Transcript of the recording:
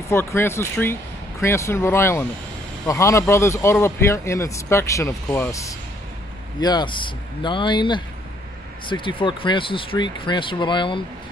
4 Cranston Street, Cranston, Rhode Island. Rouhana Brothers Auto Repair and Inspection, of course. Yes, 964 Cranston Street, Cranston, Rhode Island.